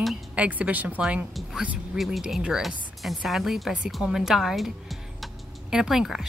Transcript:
Exhibition flying was really dangerous, and sadly, Bessie Coleman died in a plane crash.